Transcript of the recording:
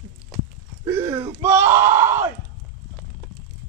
ไม่